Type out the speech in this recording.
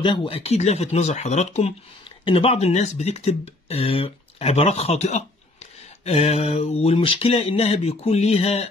ده وأكيد لافت نظر حضراتكم إن بعض الناس بتكتب عبارات خاطئة، والمشكلة إنها بيكون ليها.